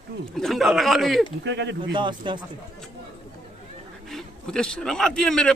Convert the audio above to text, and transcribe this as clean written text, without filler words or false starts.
झंडा लगा लिए। मुझे शर्म आती है मेरे।